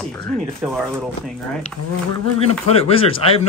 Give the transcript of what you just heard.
We need to fill our little thing, right? Where are we going to put it? Wizards, I have no